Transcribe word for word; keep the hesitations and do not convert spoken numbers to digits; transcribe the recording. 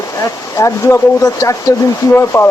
এক এক জোড়া কবুতর চারটে ডিম কীভাবে পাওয়া?